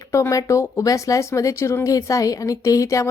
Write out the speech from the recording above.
Tomato उभ्या स्लाइसमध्ये चिरून घ्यायचा आहे आणि तेही त्यामध्ये.